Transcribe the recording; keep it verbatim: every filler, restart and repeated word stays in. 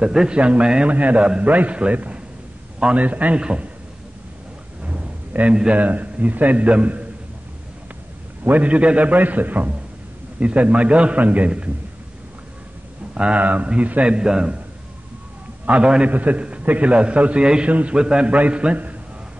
That this young man had a bracelet on his ankle. And uh, he said, um, where did you get that bracelet from? He said, my girlfriend gave it to me. Uh, he said, uh, are there any particular associations with that bracelet?